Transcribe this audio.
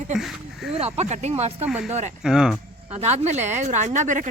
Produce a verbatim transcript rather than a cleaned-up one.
ಇವ್ರ ಅಪ್ಪ ಕಟಿಂಗ್ ಮಾಡ್ಸ್ಕೊಂಡ್ ಬಂದವ್ರೆ. ಹಾಂ. ಅದಾದ್ಮೇಲೆ ಇವ್ರ ಅಣ್ಣ ಬೇರೆ.